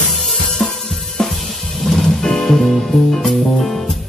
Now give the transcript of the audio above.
(no speech)